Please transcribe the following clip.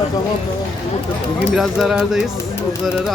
Bugün biraz zarardayız. O zararı